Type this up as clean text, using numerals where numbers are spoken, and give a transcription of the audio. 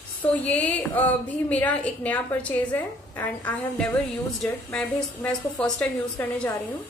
सो ये भी मेरा एक नया परचेज है and I have never used it. मैं इसको first time use करने जा रही हूँ।